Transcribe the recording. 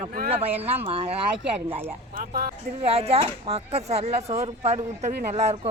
புள்ள பையன்லாம் ராசியாக இருங்க ஐயா. திருராஜா மக்கள் நல்லா சோறு பாடு கொடுத்தவி நல்லா இருக்கும்.